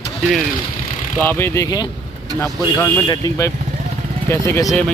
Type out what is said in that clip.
तो आप ये देखें, मैं आपको दिखाऊँ इसमें डेटनिंग पाइप कैसे कैसे।